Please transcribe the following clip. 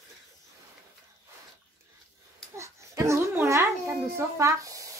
Kaj ntug wb mus na, kaj ntug xuab fab.